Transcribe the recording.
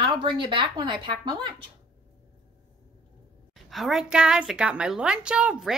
I'll bring you back when I pack my lunch. All right, guys, I got my lunch all ready.